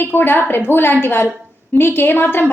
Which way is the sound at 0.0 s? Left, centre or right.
Left.